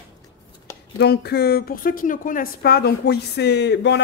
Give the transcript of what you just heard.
Donc, pour ceux qui ne connaissent pas, donc oui, c'est... Bon,